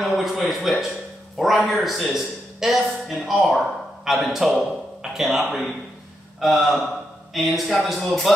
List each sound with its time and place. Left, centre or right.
0.0 s speech: centre